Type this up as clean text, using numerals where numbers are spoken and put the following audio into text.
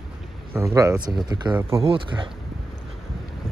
Нравится мне такая погодка.